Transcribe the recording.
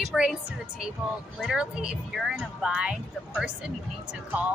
She brings to the table, literally, if you're in a bind, the person you need to call.